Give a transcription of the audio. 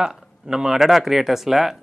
நம்ம அடடா கிரியேட்டர்ஸில்.